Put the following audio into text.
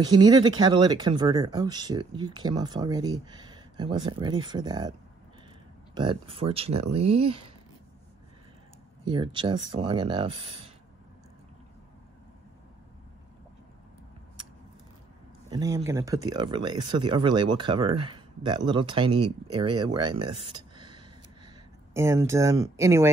He needed a catalytic converter. Oh, shoot, you came off already. I wasn't ready for that. But fortunately, you're just long enough. And I am going to put the overlay, so the overlay will cover that little tiny area where I missed. And anyway,